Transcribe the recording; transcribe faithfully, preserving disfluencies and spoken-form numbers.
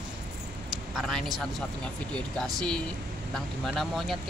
Karena ini satu-satunya video edukasi tentang di mana monyet.